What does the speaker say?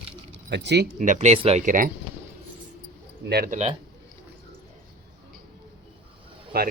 வச்சு இந்த பிளேஸில் வைக்கிறேன். இந்த இடத்துல.